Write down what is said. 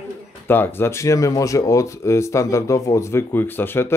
Tak, zaczniemy może od standardowo od zwykłych saszetek.